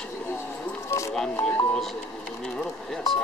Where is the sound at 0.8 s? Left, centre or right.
Left.